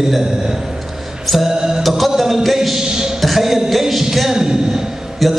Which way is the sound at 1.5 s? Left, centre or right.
Centre.